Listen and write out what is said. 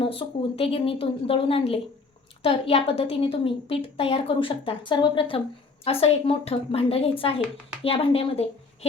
सुकवून ते गिरणीतून दळून आणले. तर या पद्धतीने तुम्ही पीठ तयार करू शकता. सर्वप्रथम असं एक मोठं भांडं घ्यायचं आहे. या भांड्यामध्ये हे